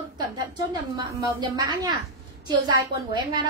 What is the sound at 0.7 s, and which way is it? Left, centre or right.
A woman's voice, centre.